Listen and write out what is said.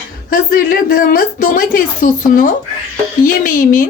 Hazırladığımız domates sosunu yemeğimin